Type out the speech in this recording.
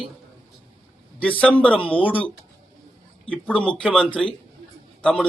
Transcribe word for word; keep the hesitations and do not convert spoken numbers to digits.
December మూడు ఇప్పుడు ముఖ్యమంత్రి తమ్ముడు.